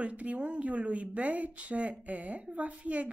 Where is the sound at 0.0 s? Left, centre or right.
Right.